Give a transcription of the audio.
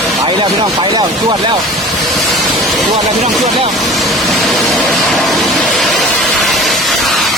ไปแล้วพี่น้อง ไปแล้ว จวดแล้ว จวดแล้วพี่น้อง จวดแล้ว